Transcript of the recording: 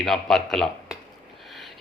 நாம் பார்க்கலாம்.